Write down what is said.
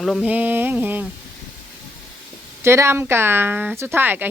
ลมแฮงแฮง เจ๊ดำกะสุดท้ายกะ